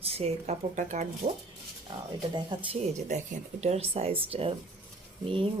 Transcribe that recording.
হচ্ছে কাপড়টা কাটবো, এটা দেখাচ্ছি। এই যে দেখেন, এটার সাইজটা নিয়ে।